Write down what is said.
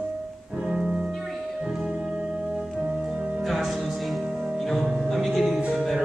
Hear you. Gosh, Lucy, you know, I'm beginning to feel better.